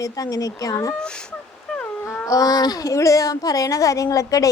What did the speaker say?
അങ്ങനെയൊക്കെയാണ്. ഇവൾ പറയണ കാര്യങ്ങളൊക്കെ.